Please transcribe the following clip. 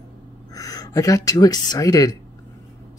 I got too excited.